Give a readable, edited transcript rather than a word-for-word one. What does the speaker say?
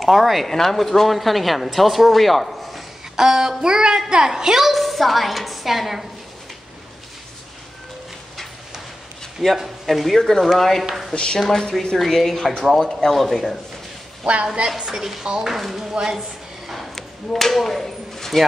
All right, and I'm with Rowan Cunningham, and tell us where we are. We're at the Hillside Center. Yep, and we are going to ride the Schindler 330A hydraulic elevator. Wow, that City Hall one was roaring. Yeah.